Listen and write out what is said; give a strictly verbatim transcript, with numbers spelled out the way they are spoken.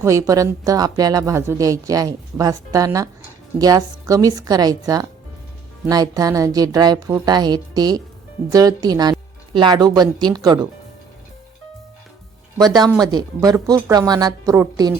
होईपर्यंत आपल्याला भाजू द्यायचे आहे. भाजताना गॅस कमीच करायचा, नाहीतर जे ड्रायफ्रूट आहे ते जळतीन आणि लाडू बनतीन कडू. बदाममध्ये भरपूर प्रमाणात प्रोटीन.